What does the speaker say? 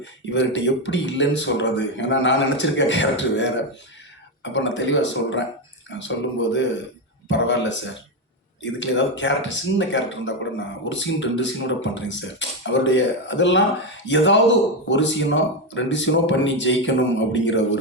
இவர்கிட்ட எப்படி இல்லைன்னு சொல்கிறது? ஏன்னா நான் நினச்சிருக்க கேரக்டர் வேறு. அப்போ நான் தெளிவாக சொல்கிறேன். நான் சொல்லும்போது பரவாயில்ல சார், இதுக்குள்ள ஏதாவது கேரக்டர், சின்ன கேரக்டர் இருந்தால் கூட நான் ஒரு சீன் ரெண்டு சீனோட பண்ணுறேன் சார். அவருடைய அதெல்லாம் ஏதாவது ஒரு சீனோ ரெண்டு சீனோ பண்ணி ஜெயிக்கணும் அப்படிங்கிற ஒரு.